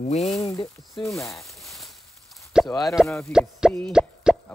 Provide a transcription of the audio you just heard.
Winged sumac. So I don't know if you can see. I